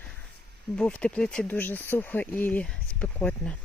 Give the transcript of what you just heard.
Бо в теплиці дуже сухо і спекотно.